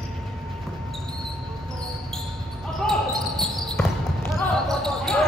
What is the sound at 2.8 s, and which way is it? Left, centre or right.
Basketball bounce, centre.